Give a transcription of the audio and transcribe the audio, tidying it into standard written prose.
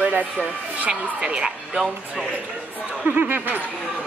That's Shanice tell you that downtown Kingston.